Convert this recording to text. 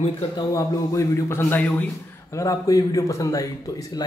उम्मीद करता हूँ आप लोगों को ये वीडियो पसंद आई होगी। अगर आपको ये वीडियो पसंद आई तो इसे लाइक।